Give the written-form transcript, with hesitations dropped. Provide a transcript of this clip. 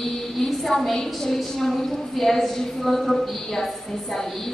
E, inicialmente, ele tinha muito um viés de filantropia, assistencialismo.